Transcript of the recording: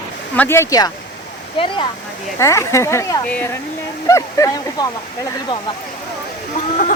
മതിയാക്കിയാ? നമുക്ക് പോവാം, വെള്ളത്തിൽ പോവാം.